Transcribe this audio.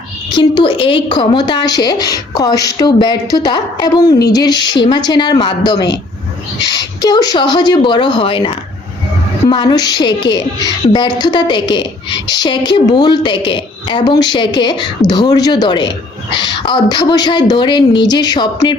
কিন্তু এই ক্ষমতা আসে কষ্ট, ব্যর্থতা এবং নিজের সীমা চেনার মাধ্যমে। কেউ সহজে বড় হয় না। মানুষ শেখে ব্যর্থতা থেকে, শেখে ভুল থেকে এবং শেখে ধৈর্য ধরে, অধ্যবসায় ধরে নিজের স্বপ্নের।